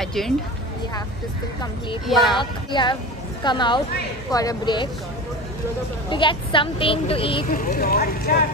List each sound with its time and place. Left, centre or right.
0.0 s a sound: centre
2.0 s speech: centre
2.3 s a woman's voice: centre
6.0 s a woman's voice: centre